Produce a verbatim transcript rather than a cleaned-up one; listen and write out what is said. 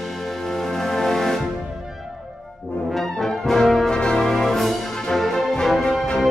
(no speech)